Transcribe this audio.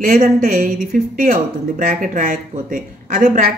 లేదంటే ఇది 50 అవుతుంది బ్రాకెట్ రాయకపోతే. అదే బ్రాకెట్.